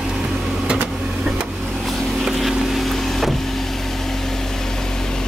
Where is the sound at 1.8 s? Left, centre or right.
Centre.